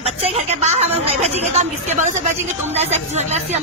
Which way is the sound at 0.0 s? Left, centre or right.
Centre.